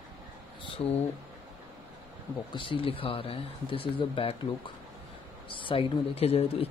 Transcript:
सो boxy लिखा आ रहा है। This is the back look. Side में देखा जाए तो एक